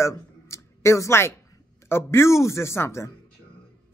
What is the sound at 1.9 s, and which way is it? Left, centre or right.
A woman's voice, left.